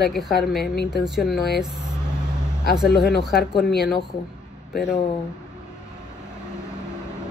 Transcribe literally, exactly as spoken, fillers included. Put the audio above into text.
Quejarme. Mi intención no es hacerlos enojar con mi enojo, pero.